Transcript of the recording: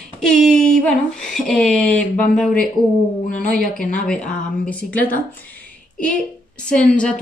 I, bueno, vam veure una noia que anava amb bicicleta i se'ns.